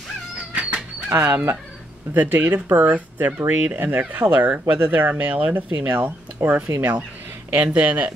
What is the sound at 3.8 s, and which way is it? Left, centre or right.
Speech, right.